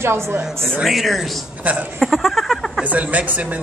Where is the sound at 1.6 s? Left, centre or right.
Right.